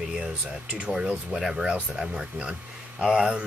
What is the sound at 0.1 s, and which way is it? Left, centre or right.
Speech, centre.